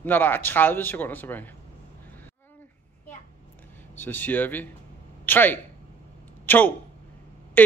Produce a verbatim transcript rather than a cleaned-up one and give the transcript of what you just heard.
Når der er tredive sekunder tilbage. Ja. Så siger vi tre, to,